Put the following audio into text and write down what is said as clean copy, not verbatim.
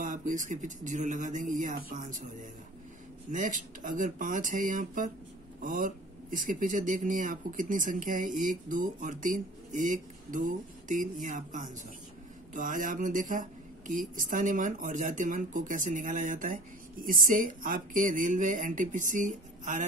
आपको इसके पीछे 0 लगा देंगे, ये आपका आंसर हो जाएगा। नेक्स्ट अगर 5 है यहाँ पर और इसके पीछे देखनी है आपको कितनी संख्या है, 1 2 और 3, 1 2 3, ये आपका आंसर। तो आज आपने देखा कि स्थानीय मान और जातीय मान को कैसे निकाला जाता है। इससे आपके railway, NTPC, RR।